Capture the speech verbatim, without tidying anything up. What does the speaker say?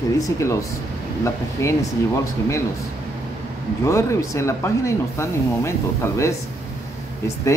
Que dice que los, la P G N se llevó a los gemelos. Yo revisé la página y no está en ningún momento. Tal vez esté.